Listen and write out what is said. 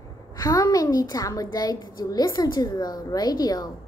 How many times a day did you listen to the radio?